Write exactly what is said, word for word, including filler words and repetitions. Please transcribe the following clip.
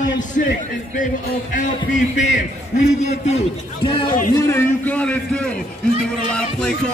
Six in favor of L P Fam. What are you gonna do? Dell, what are you gonna do? You doing a lot of play calls.